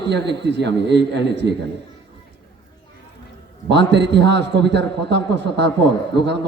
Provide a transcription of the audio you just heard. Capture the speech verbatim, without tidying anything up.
ইতিহাস লিখতেছি আমি, এই এনেছি এখানে। বান্তের ইতিহাস, কবিতার প্রথম কষ্ট, তারপর লোকানন্দ।